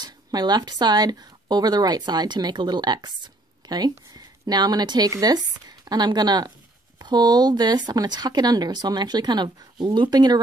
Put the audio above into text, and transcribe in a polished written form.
My left side over the right side to make a little X. Okay, now I'm going to take this and I'm going to pull this, I'm going to tuck it under, so I'm actually kind of looping it around.